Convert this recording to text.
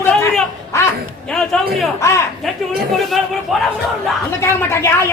சௌகரியம். ஆ. என் சௌகரியம். ஆ. எட்டு உள்ள போடு, மேல போடு, போடா உள்ள. அங்க கேட்க மாட்டாங்க.